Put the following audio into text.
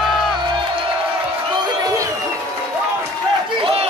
Благодаря.